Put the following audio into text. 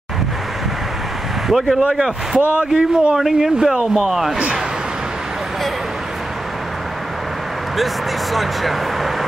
Looking like a foggy morning in Belmont. Misty sunshine.